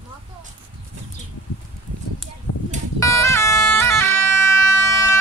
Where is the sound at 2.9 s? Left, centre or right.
Centre.